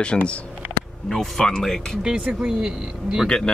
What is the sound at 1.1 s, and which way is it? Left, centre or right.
Speech, centre.